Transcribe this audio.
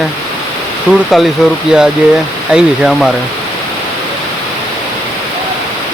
4700 રૂપિયા આજે આવી છે અમારે.